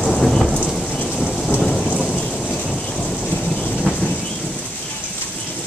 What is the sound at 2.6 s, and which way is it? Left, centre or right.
Thunder, centre.